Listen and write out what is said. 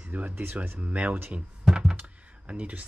This one is melting. I need to.